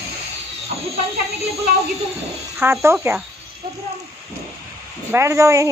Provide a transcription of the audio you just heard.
अब फिर बंद करने के लिए बुलाओगी तुम? हाँ तो क्या, तो फिर हम बैठ जाओ यहीं।